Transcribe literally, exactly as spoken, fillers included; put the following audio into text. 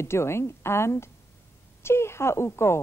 Doing and Dè tha thu ag.